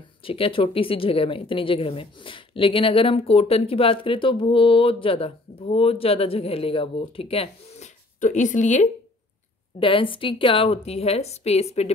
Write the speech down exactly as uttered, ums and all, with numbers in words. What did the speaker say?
ठीक है, छोटी सी जगह में, इतनी जगह में। लेकिन अगर हम कॉटन की बात करें तो बहुत ज़्यादा बहुत ज़्यादा जगह लेगा वो, ठीक है। तो इसलिए डेंसिटी क्या होती है, स्पेस पे।